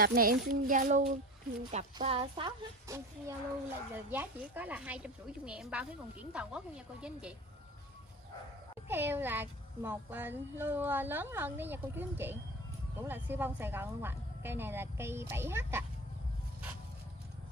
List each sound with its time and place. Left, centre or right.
0.0 s a child's voice: right; by 7.3 s centre
8.8 s speech: centre